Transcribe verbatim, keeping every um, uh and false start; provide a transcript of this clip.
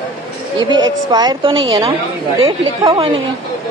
ये भी एक्सपायर तो नहीं है ना? डेट लिखा हुआ नहीं है।